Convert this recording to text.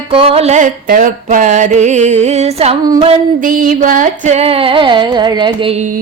கோலத்தை பாரு, சம்மந்தி வாச்ச அழகை.